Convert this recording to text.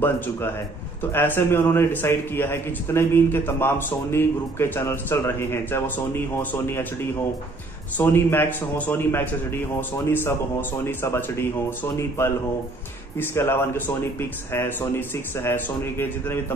बन चुका है। तो ऐसे में उन्होंने डिसाइड किया है कि जितने भी इनके तमाम सोनी ग्रुप के चैनल्स चल रहे हैं, चाहे वो सोनी हो, सोनी HD हो, सोनी मैक्स हो, सोनी मैक्स HD हो, सोनी सब हो, सोनी सब HD हो, सोनी पल हो, इसके अलावा इनके सोनी पिक्स है, सोनी 6 है, सोनी के जितने भी।